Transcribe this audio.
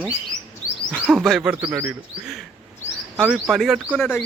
భయపడుతున్నాడు వీడు. అవి పని కట్టుకున్నాడు.